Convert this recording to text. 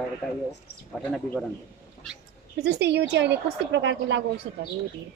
यो घटना विवरण। जस्तै यो चाहिँ अहिले कस्तो प्रकारको लागु औषधहरू?